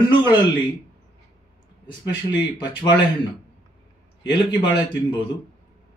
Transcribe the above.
ಹಣ್ಣುಗಳಲ್ಲಿ ಎಸ್ಪೆಷಲಿ ಪಚ್ಚಬಾಳೆಹಣ್ಣು, ಏಲಕ್ಕಿ ಬಾಳೆ ತಿನ್ಬೋದು.